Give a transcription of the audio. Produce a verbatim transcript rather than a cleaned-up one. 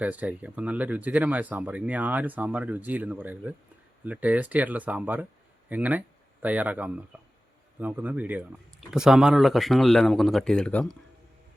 ടേസ്റ്റായിരിക്കും. അപ്പോൾ നല്ല രുചികരമായ സാമ്പാർ. ഇനി ആരും സാമ്പാർ രുചിയില്ലെന്ന് പറയരുത്. നല്ല ടേസ്റ്റി ആയിട്ടുള്ള സാമ്പാർ എങ്ങനെ തയ്യാറാക്കാമെന്ന് നോക്കാം. അപ്പോൾ നമുക്കൊന്ന് വീഡിയോ കാണാം. അപ്പോൾ സാമ്പാറിനുള്ള കഷ്ണങ്ങളെല്ലാം നമുക്കൊന്ന് കട്ട് ചെയ്തെടുക്കാം.